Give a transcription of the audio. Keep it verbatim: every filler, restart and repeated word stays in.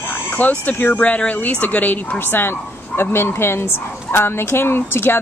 close to purebred, or at least a good eighty percent of Min Pins. Um, they came together.